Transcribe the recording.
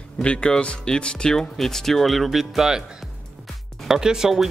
because it's still a little bit tight. Okay, so we